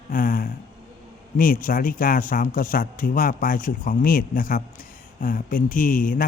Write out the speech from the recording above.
มีดสาลิกาสามกษัตริย์ ถือว่าปลายสุดของมีดนะครับ เป็นที่น่า